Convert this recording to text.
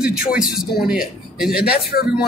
The choices going in. And that's for everyone.